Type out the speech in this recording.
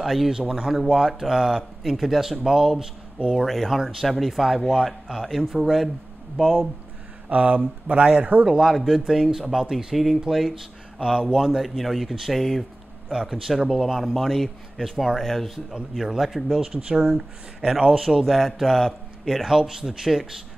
I use a 100 watt incandescent bulbs or a 175 watt infrared bulb. But I had heard a lot of good things about these heating plates. One, that you can save a considerable amount of money as far as your electric bill is concerned, and also that it helps the chicks.